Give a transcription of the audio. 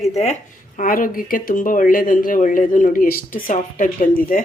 ಇದೆ. ಆರೋಗ್ಯಕ್ಕೆ ತುಂಬ ಒಳ್ಳೇದಂದರೆ ಒಳ್ಳೆಯದು. ನೋಡಿ, ಎಷ್ಟು ಸಾಫ್ಟಾಗಿ ಬಂದಿದೆ.